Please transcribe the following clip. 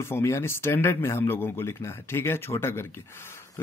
Form यानी standard में हम लोगों को लिखना है, ठीक है, छोटा करके। तो।